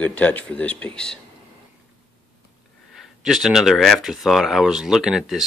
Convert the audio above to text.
Good touch for this piece. Just another afterthought, I was looking at this